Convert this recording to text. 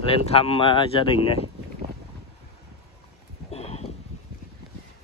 Lên thăm gia đình này.